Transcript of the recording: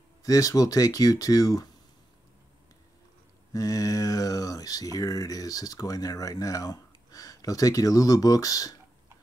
This will take you to, let me see, here it is. It's going there right now. It'll take you to Lulu Books.